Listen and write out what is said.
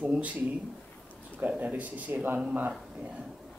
Fungsi, juga dari sisi landmark ya.